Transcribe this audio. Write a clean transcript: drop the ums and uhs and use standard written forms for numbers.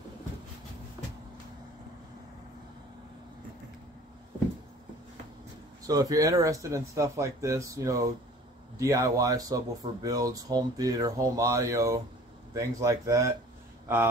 So if you're interested in stuff like this, you know, DIY subwoofer builds, home theater, home audio, things like that,